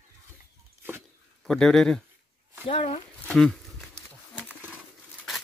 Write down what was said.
Phut đều đều.